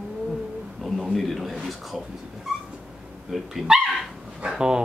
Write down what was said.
No, normally they don't have this cough, is it? Very painful. Oh.